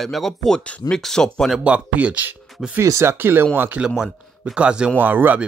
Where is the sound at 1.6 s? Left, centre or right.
Right.